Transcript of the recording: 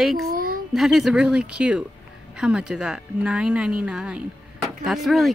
Cool. That is really cute. How much is that? $9.99. That's really